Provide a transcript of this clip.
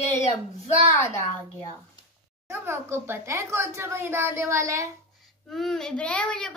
ये रमजान आ गया। हम आपको पता है कौन सा महीना आने वाला है? इब्राहिम, मुझे।